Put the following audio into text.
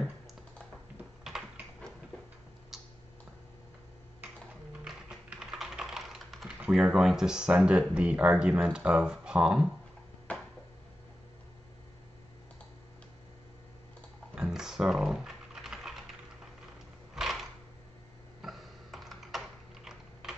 We are going to send it the argument of pom. And so